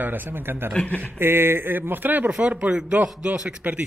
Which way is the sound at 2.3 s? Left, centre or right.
Right.